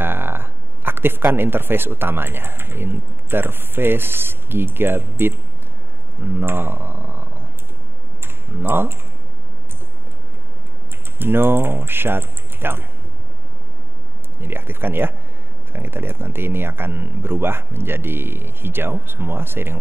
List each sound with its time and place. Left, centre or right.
0.0 s speech: right
8.2 s tick-tock: right
11.1 s speech: right
14.4 s speech: right